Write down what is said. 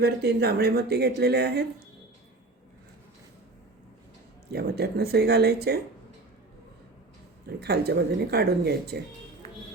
वर 3 जांभळे मोती घेतलेले आहेत. या मोत्यातनं सुई घालायचे आणि खालच्या बाजूने काढून घ्यायचे.